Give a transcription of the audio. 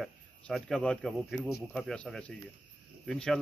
सादिकाबाद का, वो फिर वो भूखा प्यासा वैसे ही है। तो इंशाअल्लाह।